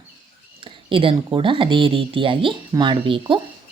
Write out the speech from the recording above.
ಇದನ್ನು ಕೂಡ ಅದೇ ರೀತಿಯಾಗಿ ಮಾಡಬೇಕು.